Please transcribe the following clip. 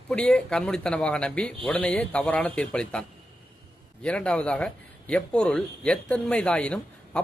அப்படியே கண்மூடித்தனமாக நம்பி உடனேயே தவறான தீர்ப்பளித்தான். இரண்டாவதாக, எப்பொருள் எத்தன்மைதாயினும்.